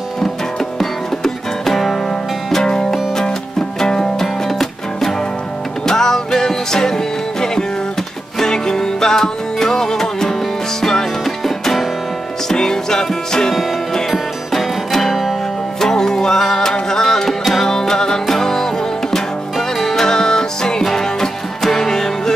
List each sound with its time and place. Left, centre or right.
0.6 s music: centre
2.6 s music: left
5.9 s music: centre
12.4 s music: centre
14.5 s music: centre
15.8 s music: centre
20.0 s music: left